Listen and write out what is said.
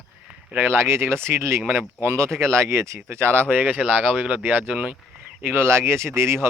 এটাকে লাগিয়েছি, এগুলো সিডলিং মানে কন্দ থেকে লাগিয়েছি, তো চারা হয়ে গেছে, লাগাবো এগুলো দেওয়ার জন্যই এগুলো লাগিয়েছি, দেরি হবে।